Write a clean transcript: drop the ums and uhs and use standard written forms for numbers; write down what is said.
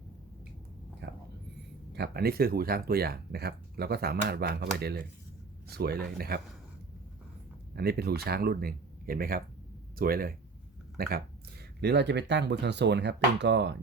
ครับ ครับ อันนี้คือหูช้างตัวอย่างนะครับ เราก็สามารถวางเข้าไปได้เลย สวยเลยนะครับ อันนี้เป็นหูช้างรุ่นหนึ่งเห็นไหมครับ สวยเลย นะครับ หรือเราจะไปตั้งบนคอนโซลครับซึ่งก็